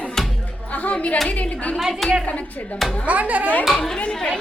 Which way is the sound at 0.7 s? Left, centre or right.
Left.